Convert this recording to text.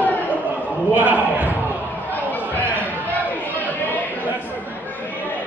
Wow. That's